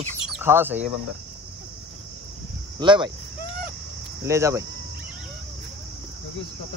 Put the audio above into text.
खास है ये बंदर। ले भाई, ले जा भाई।